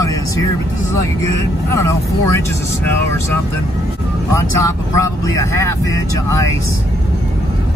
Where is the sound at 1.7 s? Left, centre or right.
Centre.